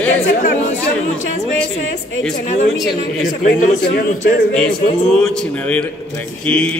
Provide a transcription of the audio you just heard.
Se pronunció muchas veces, el senador Miguel Ángel se pronunció muchas veces. Escuchen, a ver, tranquilo.